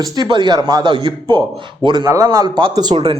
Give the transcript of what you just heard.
திருஷ்டி பரிகாரமா? அதான் இப்போ ஒரு நல்ல நாள் பார்த்து சொல்கிறேன்.